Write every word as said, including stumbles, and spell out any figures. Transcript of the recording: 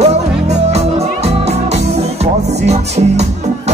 Positiv.